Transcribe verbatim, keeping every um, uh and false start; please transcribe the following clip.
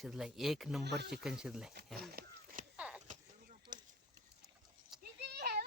शिजलाय, एक number chicken शिजलाय.